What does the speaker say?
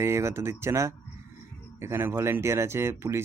এগোতে দিচ্ছে না। এখানে ভলেন্টিয়ার আছে, পুলিশ।